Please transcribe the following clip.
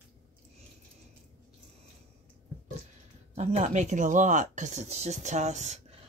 I'm not making a lot because it's just us.